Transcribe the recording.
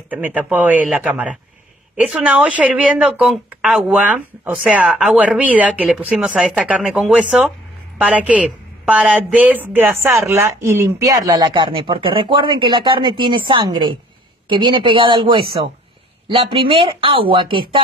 Me tapó la cámara. Es una olla hirviendo con agua, o sea, agua hervida que le pusimos a esta carne con hueso. ¿Para qué? Para desgrasarla y limpiarla la carne, porque recuerden que la carne tiene sangre que viene pegada al hueso. La primer agua que está